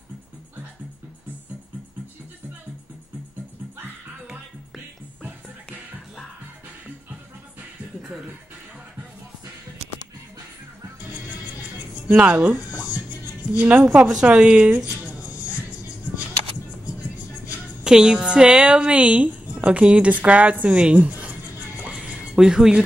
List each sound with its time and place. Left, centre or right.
12.1 s a woman's voice: right
17.8 s a woman's voice: centre
21.8 s music: centre